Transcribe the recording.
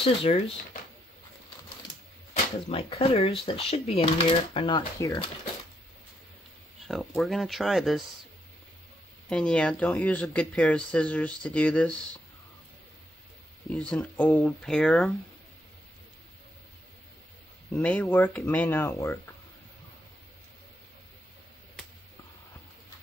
Scissors, because my cutters that should be in here are not here. So we're going to try this. And yeah, don't use a good pair of scissors to do this. Use an old pair. May work, it may not work.